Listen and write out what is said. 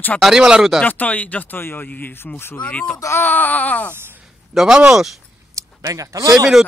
Arriba la ruta. Yo estoy hoy muy subidito. ¡Nos vamos! Venga, hasta luego. 6 minutos.